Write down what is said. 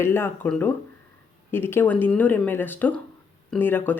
ಬೆಲ್ಲ ಹಾಕ್ಕೊಂಡು ಇದಕ್ಕೆ ಒಂದು 200 ml ಅಷ್ಟು ನೀರು ಹಾಕೋತೀನಿ.